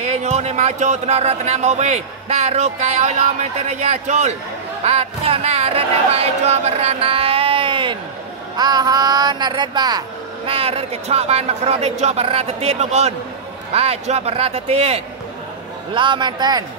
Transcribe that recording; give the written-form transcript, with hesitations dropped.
ញូនេះមកចូលទៅរតនាមកវិញដាក់រូបកែឲ្យល្អមែនទេយ៉ាចូលបាទណារិទ្ធវាយជាប់រណែនអាហាណារិទ្ធបាទណារិទ្ធកញ្ឆក់បានមកគ្រាប់នេះជាប់បរតទៀតបងប្អូនបាទជាប់បរតទៀតល្អមែនតើ។